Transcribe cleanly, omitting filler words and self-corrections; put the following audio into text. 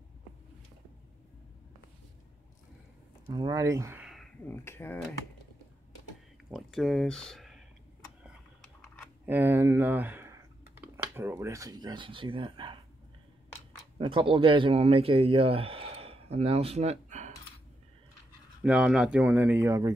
Alrighty, okay, like this, and put it over there so you guys can see that. In a couple of days, I'm gonna make a announcement. No, I'm not doing any.